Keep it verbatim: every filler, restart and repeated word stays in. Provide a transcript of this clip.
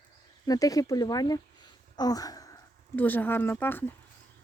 На тихе полювання. О, дуже гарно пахне.